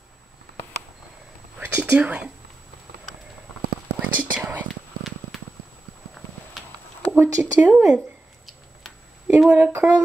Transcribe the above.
What you doing? What you doing? What you doing? You want to curl